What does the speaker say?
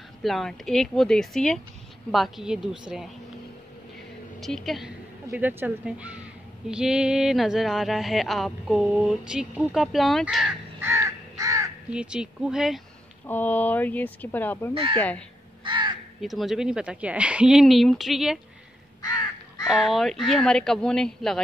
Plant, एक वो देसी है, बाकी ये दूसरे हैं। ठीक है, अब इधर चलते हैं। ये नज़र आ रहा है आपको चीकू का प्लांट, ये चीकू है। और ये इसके बराबर में क्या है, ये तो मुझे भी नहीं पता क्या है। ये नीम ट्री है और ये हमारे कौवों ने लगाई।